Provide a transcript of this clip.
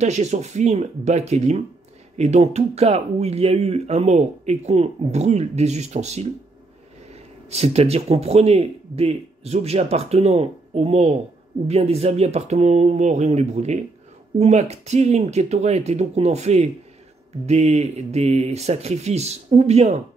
Sorfim Bakelim, et dans tout cas où il y a eu un mort et qu'on brûle des ustensiles, c'est-à-dire qu'on prenait des objets appartenant aux morts ou bien des habits appartenant aux morts et on les brûlait, ou maktirim ketoret, et donc on en fait des sacrifices, ou bien